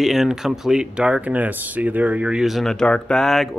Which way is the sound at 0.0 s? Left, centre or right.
Centre.